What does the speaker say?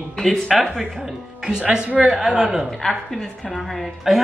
It's African. Because I swear, I don't know. African is kind of hard.